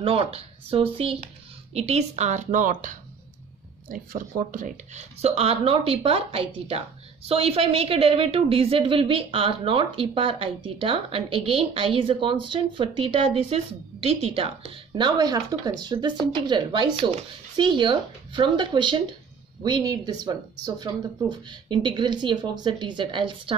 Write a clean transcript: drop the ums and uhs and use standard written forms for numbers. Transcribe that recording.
Naught. So see, it is R naught. I forgot to write. So R naught e power I theta. So if I make a derivative, dz will be R naught e power I theta, and again I is a constant. For theta this is d theta. Now I have to consider this integral. Why so? See here, from the question we need this one. So from the proof, integral C f of z dz, I'll start.